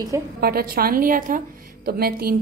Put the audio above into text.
ठीक है, आटा छान लिया था तो मैं 3।